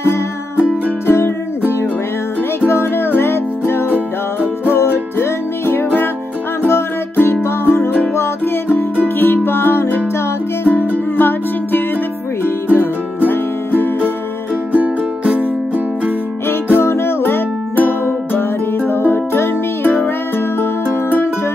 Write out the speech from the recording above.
Turn me around. Ain't gonna let no dogs, Lord, turn me around. I'm gonna keep on a walking, keep on a talking, marching to the freedom land. Ain't gonna let nobody, Lord, turn me around.